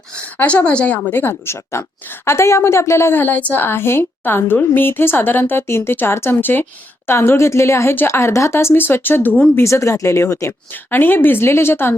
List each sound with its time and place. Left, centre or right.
0.3 s a woman's voice: left
1.2 s a woman's voice: left
8.5 s speech: left
9.6 s a woman's voice: left
10.9 s speech: left